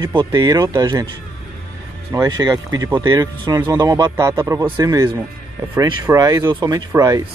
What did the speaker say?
Potato, tá, gente? Você não vai chegar aqui e pedir potato, senão eles vão dar uma batata pra você mesmo. É French fries ou somente fries.